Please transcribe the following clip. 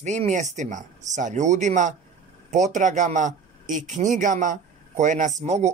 Svim mjestima, sa ljudima, potragama i knjigama koje nas mogu.